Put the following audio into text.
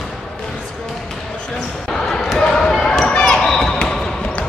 Boisko 8.